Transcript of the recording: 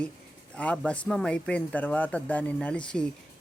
ఆ భస్మం అయిపోయిన తర్వాత దాన్ని నలిసి.